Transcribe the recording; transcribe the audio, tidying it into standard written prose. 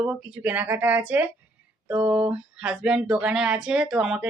কিছু কেনাকাটা আছে, তো হাজব্যান্ড দোকানে আছে, তো আমাকে।